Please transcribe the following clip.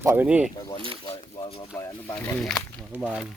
ปล่อยไว้นี่ ปล่อยบ่อนี้บ่ออนุบาลบ่อนี้ อนุบาล